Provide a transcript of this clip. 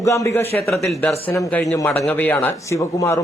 മൂകാംബിക ക്ഷേത്രത്തിൽ ദർശനം കഴിഞ്ഞ് മടങ്ങവെയാണ് ശിവകുമാറും